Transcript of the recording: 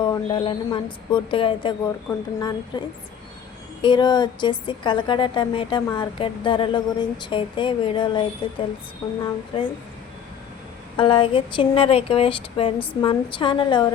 ఉండాలని మనస్ఫూర్తిగా అయితే కోరుకుంటున్నాను ఫ్రెండ్స్. ఈరోజు వచ్చేసి కలకడ టమాటా మార్కెట్ ధరల గురించి అయితే వీడియోలో అయితే తెలుసుకుందాం ఫ్రెండ్స్. అలాగే చిన్న రిక్వెస్ట్ ఫ్రెండ్స్, మన ఛానల్ ఎవరు